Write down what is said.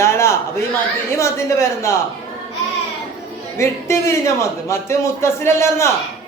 അപ്പൊ ഈ മത്തിന്റെ പേരെന്താ? വിട്ടുപിരിഞ്ഞ മത്ത്. മറ്റേ മുത്തസിലല്ലായിരുന്നാ?